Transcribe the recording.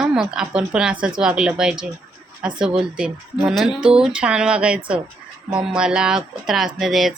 मग आपण पण असंच वागलं पाहिजे असं बोलतील. म्हणून तू छान वागायचं, मम्माला त्रास नाही द्यायचा.